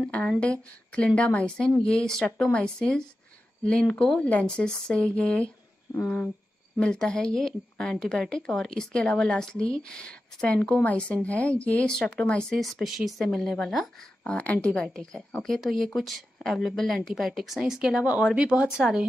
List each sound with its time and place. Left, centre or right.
0.1 s a woman's voice: centre
6.0 s cricket: left
6.8 s a woman's voice: centre